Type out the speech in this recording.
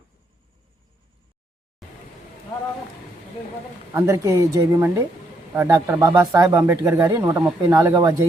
అందరికీ జై భీమ్ అండి. డాక్టర్ బాబాసాహెబ్ అంబేద్కర్ గారి 134వ.